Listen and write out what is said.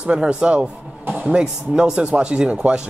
X-Men herself. It makes no sense why she's even questioning.